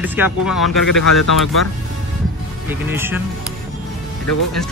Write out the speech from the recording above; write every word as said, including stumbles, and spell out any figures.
इसके आपको मैं ऑन करके दिखा देता हूँ एक बार। इग्निशन देखो।